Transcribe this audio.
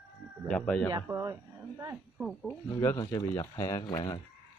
Dập rồi, dập rồi. Nó rớt nó sẽ bị dập he các bạn ơi.